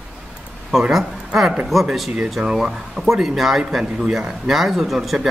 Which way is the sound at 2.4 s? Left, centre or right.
Centre.